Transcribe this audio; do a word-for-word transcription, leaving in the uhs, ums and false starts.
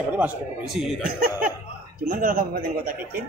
Berarti masuk ke provinsi gitu aja. Cuman kalau kabupaten kota bikin.